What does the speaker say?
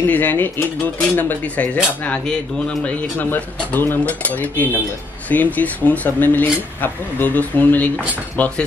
Design है, 1 2 3 number की size है। अपने आगे 2 number, 1 number, 2 number और ये 3 नंबर। सेम चीज़ स्पून सब में मिलेगी आपको, 2-2 स्पून मिलेगी। बॉक्सेस।